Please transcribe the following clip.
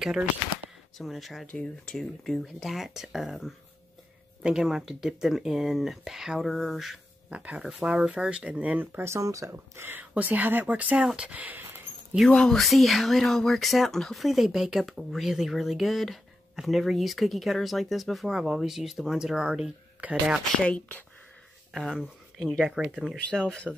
Cutters. So I'm going to try to do that. Thinking I'm going to have to dip them in powder, not powder, flour first, and then press them. So we'll see how that works out. You all will see how it all works out, and hopefully they bake up really, really good. I've never used cookie cutters like this before. I've always used the ones that are already cut out, shaped, and you decorate them yourself. So.